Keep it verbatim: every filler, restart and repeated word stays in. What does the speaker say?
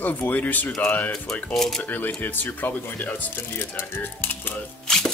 Avoid or survive, like all of the early hits, you're probably going to outspin the attacker, but.